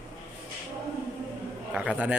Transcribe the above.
Kakanta na.